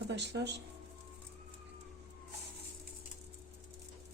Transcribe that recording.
Arkadaşlar.